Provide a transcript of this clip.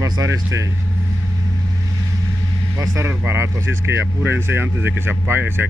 Va a estar barato, así es que apúrense antes de que se apague, se